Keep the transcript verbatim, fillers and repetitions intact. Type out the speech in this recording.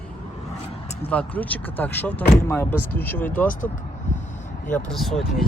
Два ключика. Так, що автомобіль має? Безключовий доступ є присутній.